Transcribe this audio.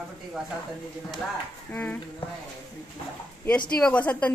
ಈಗ ಹೊಸ ತಂದಿದ್ದೀನಲ್ಲ. ಎಷ್ಟು ಇವಾಗ ಹೊಸ?